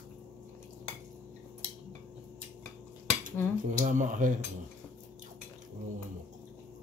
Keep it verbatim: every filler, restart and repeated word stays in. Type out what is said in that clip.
Mm. Kasama kasi. Mm. Mm.